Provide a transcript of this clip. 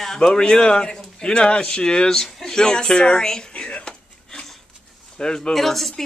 Boomer, you know how she is. She don't care. Sorry. Yeah. There's Boomer. It'll just be.